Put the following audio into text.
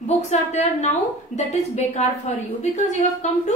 Books are there now, that is bekar for you because you have come to